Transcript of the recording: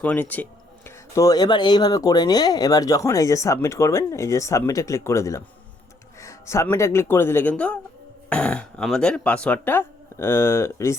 করে নিচ্ছি। তো এবার এইভাবে করে নিয়ে এবার যখন এই যে সাবমিট করবেন, এই যে সাবমিটে ক্লিক করে দিলাম। সাবমিটে ক্লিক করে দিলে কিন্তু আমাদের পাসওয়ার্ডটা।